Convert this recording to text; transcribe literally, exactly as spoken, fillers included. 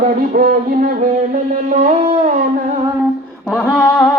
పడిపోయిన వేళలలోన మహా.